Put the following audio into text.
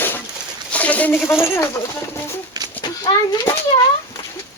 Nima ya?